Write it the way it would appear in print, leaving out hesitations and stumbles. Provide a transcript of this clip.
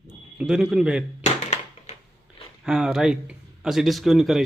दोन्ही पण बी आहेत. हां, राईट. अशी डिस्कोनी करायची.